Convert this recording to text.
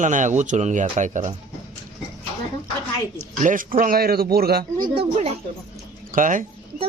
नाही उचलून घ्या, काय करा. लय स्ट्रॉंग आहे रे तू पोरगा. काय?